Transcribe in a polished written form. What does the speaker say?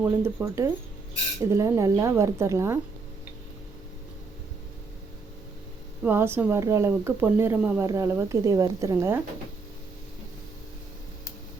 உளுந்து போட்டு இதில் நல்லா வறுத்தரலாம். வாசம் வர்ற அளவுக்கு, பொன்னிறமாக வர்ற அளவுக்கு இதை வறுத்துருங்க.